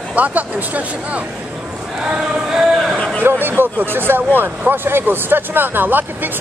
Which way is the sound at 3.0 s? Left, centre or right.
Left.